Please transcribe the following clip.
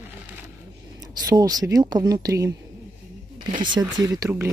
Соус и вилка внутри. 59 рублей.